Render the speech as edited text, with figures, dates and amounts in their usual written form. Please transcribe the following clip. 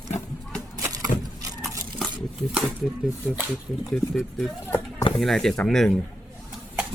นี่อะไร731